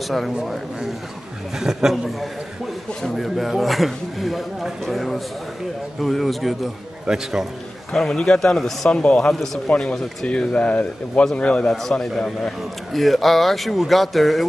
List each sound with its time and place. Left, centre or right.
0.4 s a man's voice: centre
7.1 s a man's voice: centre
7.9 s speech: centre
8.9 s speech: centre
9.3 s speech: centre
9.7 s a man's voice: centre
12.1 s speech: centre